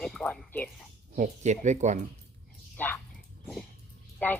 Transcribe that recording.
ไว้ก่อน7 67ไว้ก่อน จ้ะ ยาย